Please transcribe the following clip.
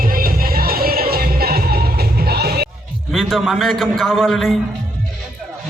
మీతో మమేకం కావాలని.